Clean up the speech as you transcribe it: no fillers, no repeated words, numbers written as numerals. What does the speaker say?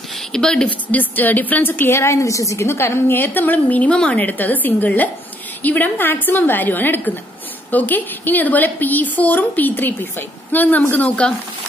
ഇപ്പൊ difference clear ആയെന്ന് വിശ്വസിക്കുന്നു. കാരണം നേരത്തെ നമ്മൾ മിനിമം ആണ് എടുത്തത് സിംഗിളില്, ഇവിടെ മാക്സിമം വാല്യൂ ആണ് എടുക്കുന്നത്. ഓക്കെ, ഇനി അതുപോലെ P4ഉം P3 P5 അത് നമുക്ക് നോക്കാം.